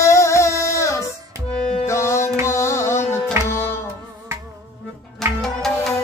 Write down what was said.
دامان تھاو۔